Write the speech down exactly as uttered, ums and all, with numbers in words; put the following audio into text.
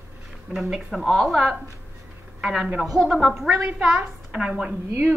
I'm gonna mix them all up, and I'm gonna hold them up really fast, and I want you